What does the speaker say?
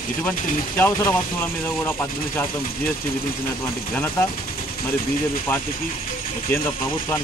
ఇటువంటి నిత్యావసర వస్తువుల మీద కూడా 18% GST విధించినటువంటి ఘనత మరి బీజేపీ పార్టీకి, కేంద్ర ప్రభుత్వానికి.